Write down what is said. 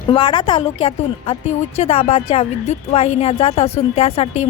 वाडा तालुक्यातून अतिउच्च दाबाच्या विद्युत वाहिन्या जात असून त्यासाठी.